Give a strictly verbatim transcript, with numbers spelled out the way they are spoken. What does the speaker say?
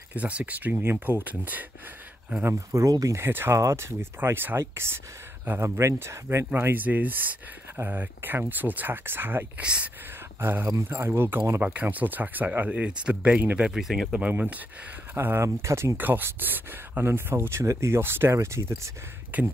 because that's extremely important. Um, we're all being hit hard with price hikes, um, rent, rent rises, uh, council tax hikes. Um, I will go on about council tax. I, I, it's the bane of everything at the moment. Um, cutting costs and unfortunately the austerity that's